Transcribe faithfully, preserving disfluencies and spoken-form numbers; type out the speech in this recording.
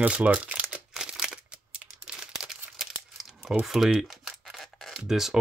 Us luck. Hopefully this